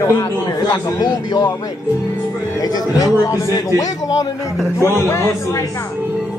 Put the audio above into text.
It's like a movie already. They just wiggle on the nigga, wiggle on the nigga. For all the hustlers.